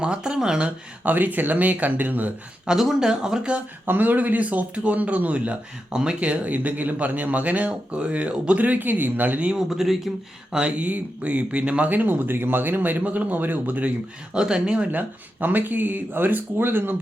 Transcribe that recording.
മാത്രമാണ് അവർ ഈ ചെല്ലമ്മയെ കണ്ടിരുന്നത്. അതുകൊണ്ട് അവർക്ക് അമ്മയോട് വലിയ സോഫ്റ്റ് കോർണറൊന്നുമില്ല. അമ്മയ്ക്ക് എന്തെങ്കിലും പറഞ്ഞ് മകനെ ഉപദ്രവിക്കുകയും ചെയ്യും. നളിനിയും ഉപദ്രവിക്കും, ഈ പിന്നെ മകനും ഉപദ്രവിക്കും, മകനും മരുമകളും അവരെ ഉപദ്രവിക്കും. അത് തന്നെയുമല്ല, അമ്മയ്ക്ക് അവർ സ്കൂളിലൊന്നും.